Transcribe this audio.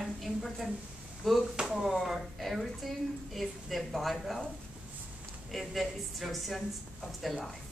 Important book for everything is the Bible, is the instructions of the life.